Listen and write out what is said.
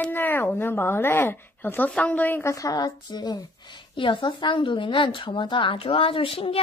옛날 어느 마을에 여섯 쌍둥이가 살았지. 이 여섯 쌍둥이는 저마다 아주 아주 신기한